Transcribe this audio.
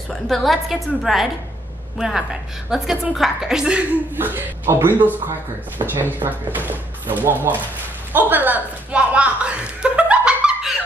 One. But let's get some bread. We don't have bread. Let's get some crackers. Oh, bring those crackers. The Chinese crackers. The wong wong. Open love. Wah wah.